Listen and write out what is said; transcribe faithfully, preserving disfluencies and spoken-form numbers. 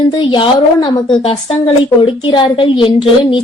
யாரோ நமக்கு கஷ்டங்களை கொடுக்கிறார்கள் என்று.